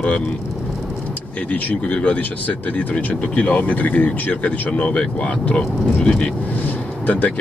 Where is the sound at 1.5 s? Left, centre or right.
Left.